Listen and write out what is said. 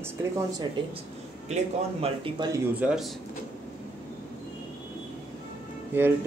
Click on settings, click on multiple users. Here